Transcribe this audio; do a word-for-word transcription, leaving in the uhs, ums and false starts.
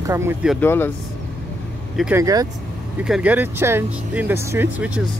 Come with your dollars. You can get you can get it changed in the streets, which is